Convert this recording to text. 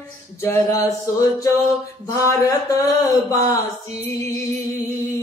जरा सोचो भारतवासी।